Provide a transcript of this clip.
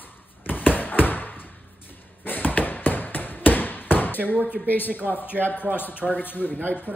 So we work your basic off jab, cross, the target's moving. Now you put